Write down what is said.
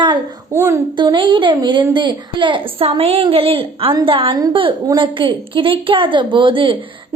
ஆனால் உன் துணையிடமிருந்து சில சமயங்களில் அந்த அன்பு உனக்கு கிடைக்காத போது.